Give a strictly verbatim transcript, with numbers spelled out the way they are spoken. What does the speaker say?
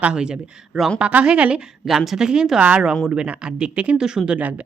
হয়ে যাবে। রং পাকা হয়ে গেলে গামছা থেকে কিন্তু আর রং উঠবে না, আর দেখতে কিন্তু সুন্দর লাগবে।